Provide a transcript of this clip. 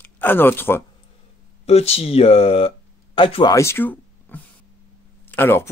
À notre petit Aquarescue. Alors,